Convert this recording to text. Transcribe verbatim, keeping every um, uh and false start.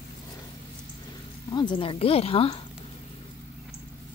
That one's in there good, huh?